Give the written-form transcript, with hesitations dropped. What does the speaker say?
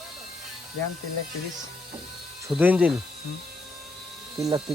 দেন 3,30,000। শুধু ইঞ্জিন 3 লাখ।